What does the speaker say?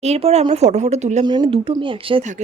এরপরে আমরা photo photo তুললাম, মানে দুটো মেয়ে একসাথে থাকলে।